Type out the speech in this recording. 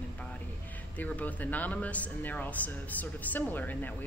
Body. They were both anonymous, and they're also sort of similar in that we